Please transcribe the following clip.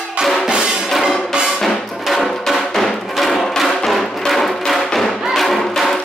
(no speech)